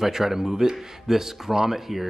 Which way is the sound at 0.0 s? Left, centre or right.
Centre.